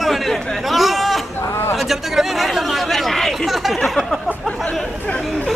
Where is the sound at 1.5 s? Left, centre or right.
Left.